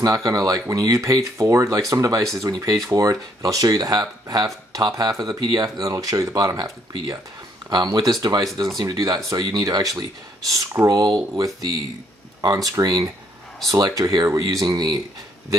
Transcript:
Not gonna, like, when you page forward, like some devices, when you page forward, it'll show you the top half of the PDF, and then it'll show you the bottom half of the PDF. With this device, it doesn't seem to do that, so you need to actually scroll with the on-screen selector here. We're using the